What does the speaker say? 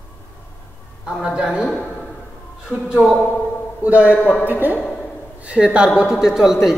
আমরা জানি সূর্য উদয়ের পর থেকে সে তার গতিতে চলতেই।